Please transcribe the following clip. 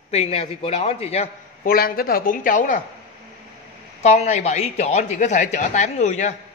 Tiền nào thì của đó anh chị nha. Vô lăng tích hợp 4 chấu nè. Con này 7 chỗ anh chị có thể chở 8 người nha.